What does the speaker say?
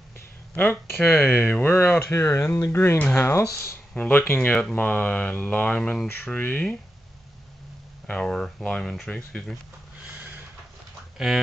Okay, we're out here in the greenhouse. We're looking at my lemon tree. Our lemon tree, excuse me.